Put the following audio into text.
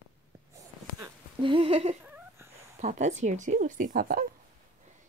Papa's here too. See Papa?